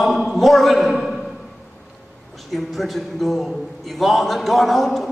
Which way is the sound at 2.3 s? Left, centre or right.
Centre.